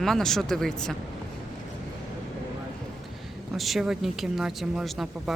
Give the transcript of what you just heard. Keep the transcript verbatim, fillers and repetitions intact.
Нема на що дивитися. Ось ще в одній кімнаті можна побачити.